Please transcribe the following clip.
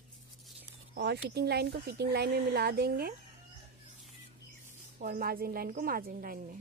और fitting line को fitting line में मिला देंगे और मार्जिन लाइन को मार्जिन लाइन में।